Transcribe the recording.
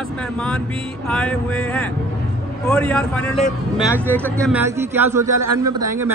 मेहमान भी आए हुए हैं। और यार फाइनली मैच देख सकते हैं, मैच की क्या सोचा है एंड में बताएंगे।